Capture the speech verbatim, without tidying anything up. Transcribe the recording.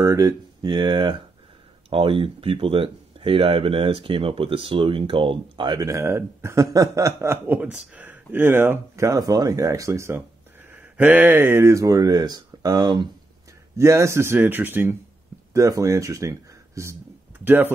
Heard it. Yeah. All you people that hate Ibanez came up with a slogan called Ibanhead. What's, you know, kind of funny, actually. So, hey, it is what it is. Um, yeah, this is interesting. Definitely interesting. This is definitely.